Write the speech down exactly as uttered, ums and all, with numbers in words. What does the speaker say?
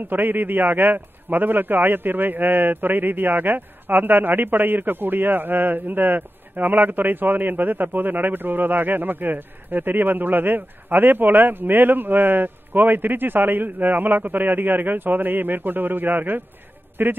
துறை ரீதியாக மதுவிலக்கு ஆயத்தீர்வை துறை ரீதியாக அந்த அடிப்படையில் இருக்கக்கூடிய இந்த அமலாக்கத்துறை சோதனை என்பது தற்போது நடைபெற்று வருவதாக நமக்கு தெரிய வந்துள்ளது. அதே போல மேலும் கோவை திருச்சி சாலையில் அமலாக்கத்துறை அதிகாரிகள் சோதனையை மேற்கொண்டு வருகிறார்கள். திருச்சி.